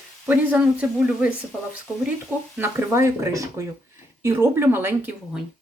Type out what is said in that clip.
Порізану цибулю висипала в сковорідку, накриваю кришкою і роблю маленький вогонь.